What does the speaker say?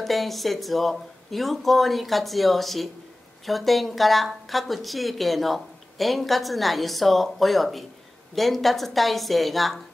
点施設を有効に活用し、拠点から各地域への円滑な輸送及び伝達体制が。